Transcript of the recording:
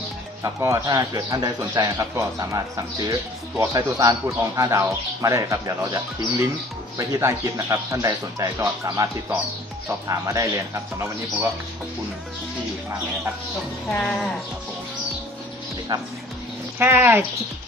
ครับก็ถ้าเกิดท่านใดสนใจนะครับ ก็สามารถสั่งซื้อตัวไคโตซานภูทอง5ดาวมาได้ครับ เดี๋ยวเราจะทิ้งลิงก์ไว้ที่ใต้คลิปนะครับ ท่านใดสนใจก็สามารถติดต่อสอบถามมาได้เลยนะครับสำหรับวันนี้ผมก็ขอบคุณที่มากเลยนะครับ ขอบคุณค่ะ ครับผม สวัสดีครับ ค่ะ